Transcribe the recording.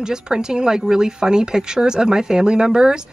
I'm just printing like really funny pictures of my family members.